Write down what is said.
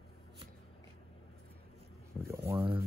We got 1,